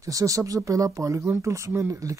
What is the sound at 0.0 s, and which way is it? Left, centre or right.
Speech, right.